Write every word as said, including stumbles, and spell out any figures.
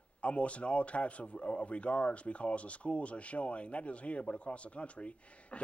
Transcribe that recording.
almost in all types of, of regards, because the schools are showing, not just here but across the country,